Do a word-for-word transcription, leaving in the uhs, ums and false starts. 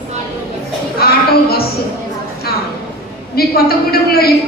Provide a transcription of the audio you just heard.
Auto, bus. ఆ, మీ కొత్తగూడెంలో.